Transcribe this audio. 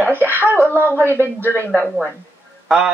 How long have you been doing that one?